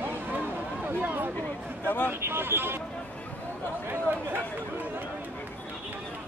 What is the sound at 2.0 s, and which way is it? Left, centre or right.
Speech, right.